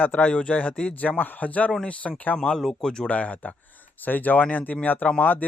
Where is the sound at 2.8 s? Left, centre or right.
Centre.